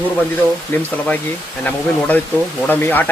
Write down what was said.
ದೂರ ಬಂದಿದ್ದೆವು ನಿಮ್ಮ ಸಲುವಾಗಿ. ನಮಗೂ ಭೀ ನೋಡೋದಿತ್ತು, ನೋಡಮಿ ಆ.